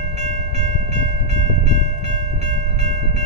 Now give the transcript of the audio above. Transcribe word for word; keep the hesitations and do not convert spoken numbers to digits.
(no speech)